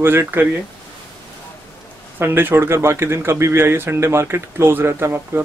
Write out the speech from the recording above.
Visit करिए। Sunday छोड़कर बाकी दिन कभी भी आइए, Sunday market close रहता है। मैं आपको।